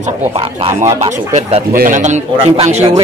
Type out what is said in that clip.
Sepuh Pak Slamet, Pak Supir, dadi mboten enten simpang siur.